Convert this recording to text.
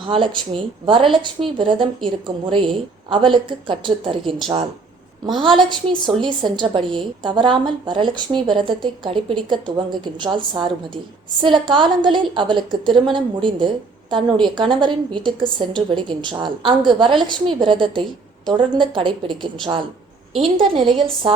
மகாலட்சுமி வரலட்சுமி விரதம் இருக்கும் முறையை அவளுக்கு கற்றுத் தருகின்றாள். மகாலட்சுமி சொல்லி சென்றபடியே தவறாமல் வரலட்சுமி விரதத்தை கடைபிடிக்க துவங்குகின்றாள் சாருமதி. சில காலங்களில் அவளுக்கு திருமணம் முடிந்து தன்னுடைய கணவரின் வீட்டுக்கு சென்று விடுகின்றாள். அங்கு வரலட்சுமி விரதத்தை தொடர்ந்து கடைபிடிக்கின்றாள். இந்த நிலையில்